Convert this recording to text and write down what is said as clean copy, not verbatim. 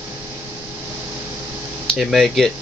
It may get